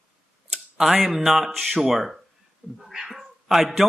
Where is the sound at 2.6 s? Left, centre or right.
Right.